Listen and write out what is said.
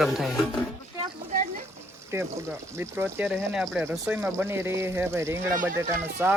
થાય. મિત્રો, અત્યારે છે ને આપણે રસોઈમાં બની રહી છે ભાઈ રીંગણા બટેટાનું શાક.